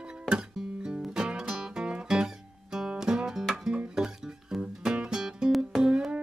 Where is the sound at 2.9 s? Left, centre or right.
Centre.